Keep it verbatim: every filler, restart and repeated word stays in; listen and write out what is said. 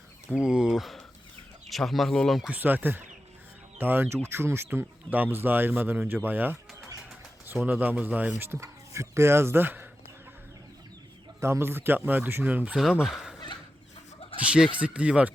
Bu çakmaklı olan kuş zaten daha önce uçurmuştum damızlığa ayırmadan önce bayağı. Sonra damızlığa ayırmıştım. Süt beyaz da damızlık yapmayı düşünüyorum bu sene ama dişi eksikliği var.